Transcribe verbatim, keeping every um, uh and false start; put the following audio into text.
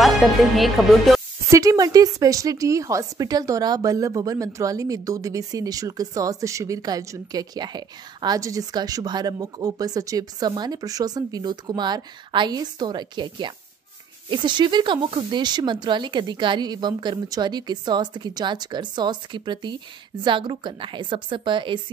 बात करते हैं खबरों के। City multi speciality hospital द्वारा बल्लभ भवन मंत्रालय में दो दिवसीय निःशुल्क स्वास्थ्य शिविर का आयोजन किया गया है। आज जिसका शुभारंभ मुख्य उप सचिव सामान्य प्रशासन विनोद कुमार आई ए एस द्वारा किया गया। इस शिविर का मुख्य उद्देश्य मंत्रालय के अधिकारियों एवं कर्मचारियों के स्वास्थ्य की जांच कर स्वास्थ्य के प्रति जागरूक करना है। इस अवसर पर एस।